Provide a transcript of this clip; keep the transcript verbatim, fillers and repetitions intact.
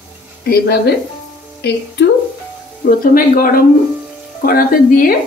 এইভাবে একটু প্রথমে গরম কড়াতে দিয়ে।